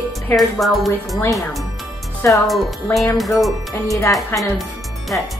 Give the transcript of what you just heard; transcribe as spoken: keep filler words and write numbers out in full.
It pairs well with lamb. So lamb, goat, any of that kind of that.